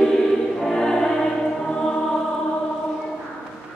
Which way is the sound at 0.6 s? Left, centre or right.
Centre.